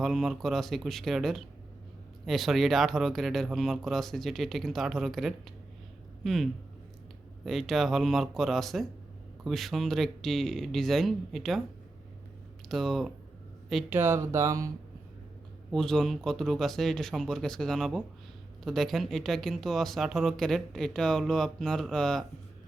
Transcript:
Hallmark করা আছে 21 ক্যারেটের, সরি, এটা 18 ক্যারেটের হলমার্ক করা আছে, যেটা এটা কিন্তু 18 ক্যারেট। এটা হলমার্ক করা আছে, খুবই সুন্দর একটি ডিজাইন এটা। তো এটার দাম, ওজন কতটুকু আছে এটা সম্পর্কে আজকে জানাবো। তো দেখেন, এটা কিন্তু আছে 18 ক্যারেট। এটা হলো আপনার।